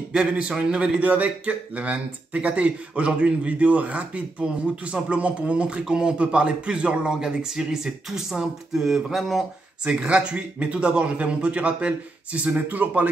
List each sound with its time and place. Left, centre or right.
0.1 s a man's voice: right; by 9.4 s centre
9.8 s a man's voice: centre